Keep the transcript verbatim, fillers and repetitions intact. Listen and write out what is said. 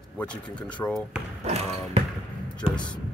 What you can control. Um, just.